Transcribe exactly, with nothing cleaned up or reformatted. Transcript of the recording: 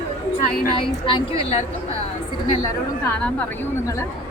Hi hi, thank you എല്ലാവർക്കും. ആ, cinema എല്ലാവരോടും കാണാൻ പറയൂ നിങ്ങൾ.